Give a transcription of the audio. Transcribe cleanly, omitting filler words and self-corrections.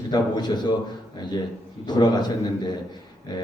다 모셔서 이제 돌아가셨는데.